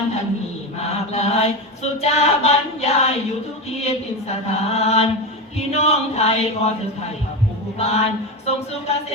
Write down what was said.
ท่านมีมากหลาย สุดจะบรรยายอยู่ทุกที่ถิ่นสถาน พี่น้องไทยขอเถิดไทยพระผู้บานทรงสุขเกษ